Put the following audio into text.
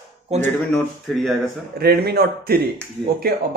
कौन सी? Redmi Note 3 आएगा sir. Redmi Note 3, okay. और।